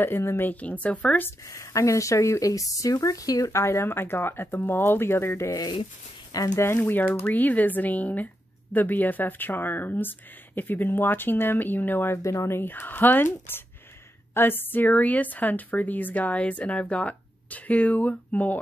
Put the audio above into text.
In the making. So first, I'm going to show you a super cute item I got at the mall the other day, and then we are revisiting the BFF charms. If you've been watching them, you know I've been on a hunt, a serious hunt for these guys, and I've got two more.